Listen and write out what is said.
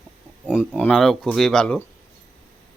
ওনারাও খুবই ভালো।